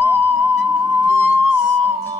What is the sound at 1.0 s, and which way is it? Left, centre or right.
Music, right.